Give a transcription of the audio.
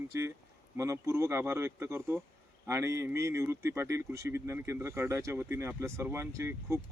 तुमचे मनपूर्वक आभार व्यक्त करतो आणि मी निवृत्ती पाटील, कृषी विज्ञान केंद्र करडाच्या वतीने आपल्या सर्वांचे खूप.